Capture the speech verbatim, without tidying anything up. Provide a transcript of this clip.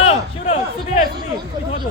시우라 수비해, 수비. 수비 도와줘.